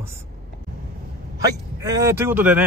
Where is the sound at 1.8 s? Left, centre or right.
Centre.